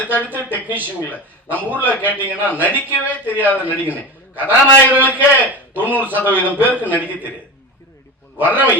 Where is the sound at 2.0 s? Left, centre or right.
Right.